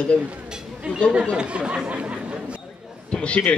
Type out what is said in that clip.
Tumushimire.